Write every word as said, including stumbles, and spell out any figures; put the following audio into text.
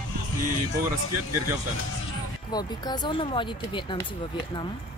И българският Гергьовден. Какво би казал на младите виетнамци във Виетнам?